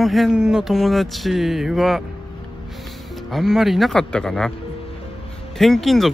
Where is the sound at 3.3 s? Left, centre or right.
Centre.